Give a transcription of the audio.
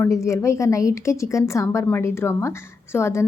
ಕೊಂಡಿದ್ವಿ ಅಲ್ವಾ, ಈಗ ನೈಟ್ಗೆ ಚಿಕನ್ ಸಾಂಬಾರು ಮಾಡಿದ್ರು ಅಮ್ಮ. ಸೊ ಅದನ್ನು.